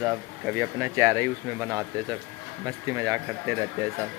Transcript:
सब कभी अपना चेहरा ही उसमें बनाते हैं, सब मस्ती मजाक करते रहते हैं सब।